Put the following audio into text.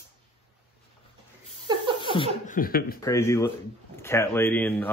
Crazy cat lady in